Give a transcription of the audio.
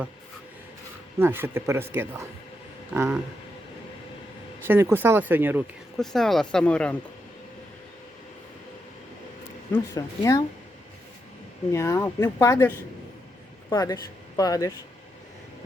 На, що ти порозкидала? А. Ще не кусала сьогодні руки? Кусала з самого ранку. Ну що, няв? Няв. Не впадеш? Впадеш, впадеш.